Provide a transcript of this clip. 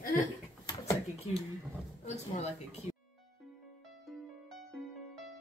Looks like a cutie. It looks more like a cutie.